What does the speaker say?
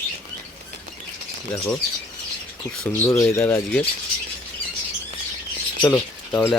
দেখো খুব সুন্দর ওয়েদার আজকে। চলো তাহলে।